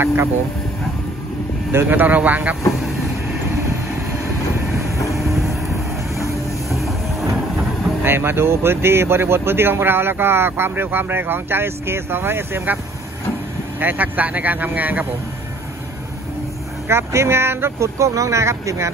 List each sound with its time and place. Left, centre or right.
0.0 s speech: right
1.7 s speech: right
6.7 s music: centre
8.0 s speech: right
13.7 s speech: right
16.8 s speech: right